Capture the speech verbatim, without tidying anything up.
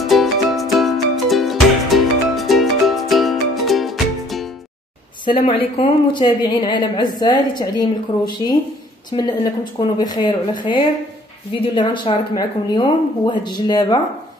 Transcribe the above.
السلام عليكم متابعين عالم عزة لتعليم الكروشي، نتمنى انكم تكونوا بخير وعلى خير. الفيديو اللي غنشارك معكم اليوم هو هاد الجلابه.